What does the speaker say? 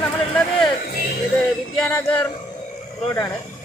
നമ്മളുള്ളത് ഇത് വിദ്യാനഗർ റോഡാണ്.